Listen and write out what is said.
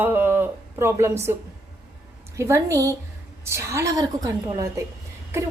Problems ఇవన్నీ చాలా వరకు కంట్రోల్ అవుతాయి. కానీ